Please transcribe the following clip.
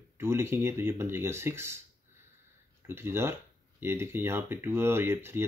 2 लिखेंगे तो ये बन जाएगा 6, 2 3 ज़ार। ये देखिए यहाँ पे 2 है और ये 3 है।